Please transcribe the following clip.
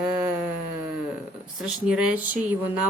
страшні речі, і вона.